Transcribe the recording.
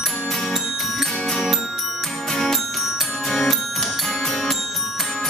(no speech)